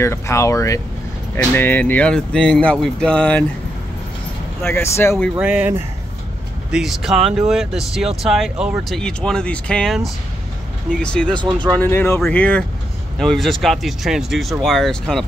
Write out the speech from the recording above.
To power it. And then the other thing that we've done, like I said, we ran these conduit, the Sealtite, over to each one of these cans. And you can see this one's running in over here. And we've just got these transducer wires kind of